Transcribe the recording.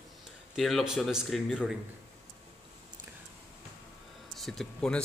Tiene la opción de screen mirroring. Si te pones